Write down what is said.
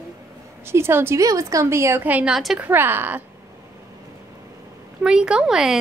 She told you it was going to be okay not to cry. Where are you going?